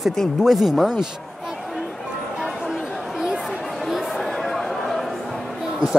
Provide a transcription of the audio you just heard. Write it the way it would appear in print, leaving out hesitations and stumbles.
Você tem duas irmãs? Ela come isso, isso. Isso.